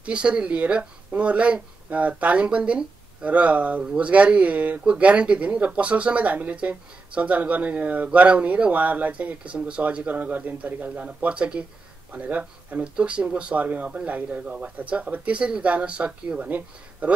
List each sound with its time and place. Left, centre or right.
0.0 s speech: centre